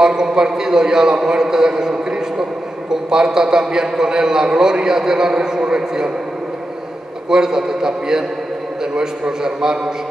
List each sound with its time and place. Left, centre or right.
0.0 s a man's voice: centre
7.2 s a man's voice: centre